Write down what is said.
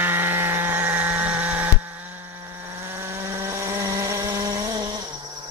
(no speech)